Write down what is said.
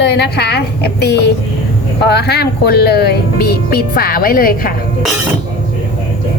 เลยนะคะ FC ขอห้ามคนเลยบีบปิดฝาไว้เลยค่ะ